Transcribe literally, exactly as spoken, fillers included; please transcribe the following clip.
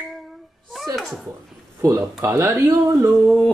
Saxophone full of color yellow.